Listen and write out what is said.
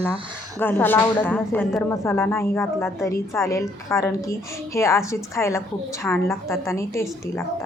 घालू मसाला आवडत नसेल तर मसाला नाही घातला तरी चालेल, कारण की हे असेच खायला खूप छान लागतात आणि टेस्टी लागतात.